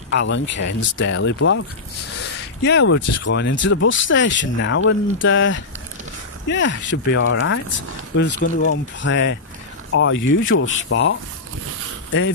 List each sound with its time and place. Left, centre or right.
0.1 s speech: left
2.6 s speech: left